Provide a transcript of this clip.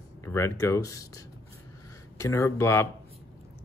Red Ghost, Kinderhook Blob.